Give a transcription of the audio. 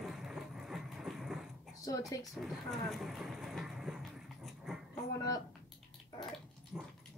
So it takes some time. I went up. Alright.